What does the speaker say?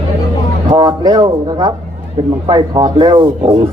ถอดเร็วนะครับ เป็นบั้งไฟถอดเร็ว อง